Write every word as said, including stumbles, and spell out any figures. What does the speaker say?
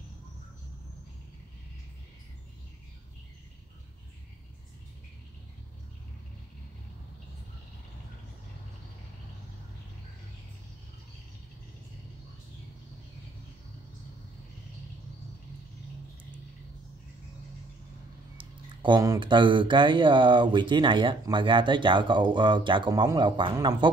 Còn từ cái vị trí này á, mà ra tới chợ cầu chợ Cầu Móng là khoảng năm phút.